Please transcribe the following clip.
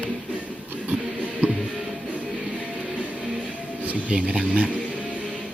เสียงเพลงก็ดังมาก